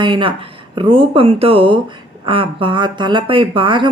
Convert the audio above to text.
రూపంతో ఆ తలపై భాగం.